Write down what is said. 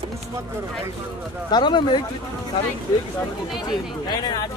सारा मैम एक।